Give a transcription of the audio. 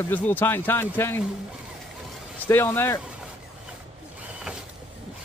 Just a little tiny, tiny, tiny. Stay on there.